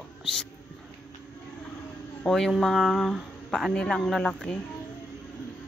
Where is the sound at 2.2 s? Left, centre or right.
Centre.